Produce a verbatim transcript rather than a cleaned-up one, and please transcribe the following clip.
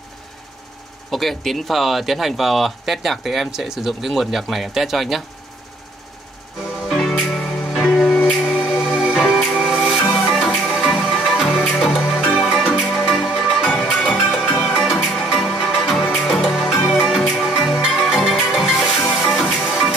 Ok, tiến vào, tiến hành vào test nhạc thì em sẽ sử dụng cái nguồn nhạc này em test cho anh nhé.